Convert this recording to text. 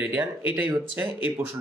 Radian. এটাই হচ্ছে এই প্রশ্ন।